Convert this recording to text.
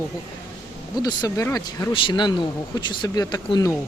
Буду собирати гроші на ногу. Хочу собі отаку ногу.